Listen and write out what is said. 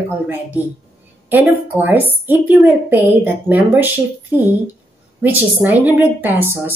Already. And of course, if you will pay that membership fee, which is 900 pesos.